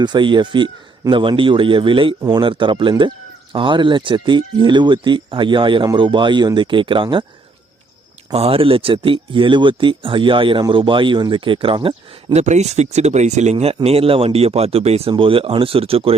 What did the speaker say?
5 FE இந்த வண்டியுடைய விலை ஓனர் தரப்புலேருந்து 6,75,000 ரூபாய் வந்து கேட்குறாங்க. 6,75,000 ரூபாய் வந்து கேட்குறாங்க. இந்த price fixed price இல்லைங்க. நேரில் வண்டியை பார்த்து பேசும்போது அனுசரித்து குறை.